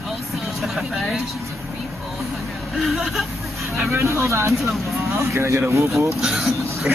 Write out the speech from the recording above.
Also, look at the reactions of people. Everyone hold on to the wall. Can I get a whoop whoop?